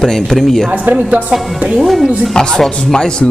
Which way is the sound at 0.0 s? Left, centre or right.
Centre.